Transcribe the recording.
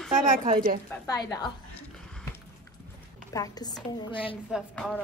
Bye bye, Kylie J. Bye bye now. Back to Spanish. Grand Theft Auto.